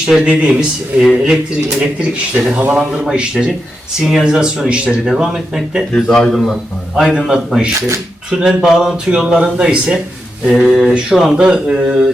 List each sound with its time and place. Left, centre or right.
0.3 s speech: centre
5.9 s speech: centre
6.3 s a man's voice: centre
7.1 s speech: centre